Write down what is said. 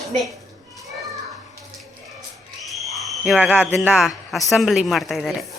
ಇವಾಗ ಅದನ್ನು ಅಸೆಂಬ್ಲಿ ಮಾಡ್ತಾ ಇದ್ದಾರೆ.